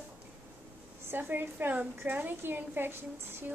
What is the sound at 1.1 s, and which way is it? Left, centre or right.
A woman's voice, right.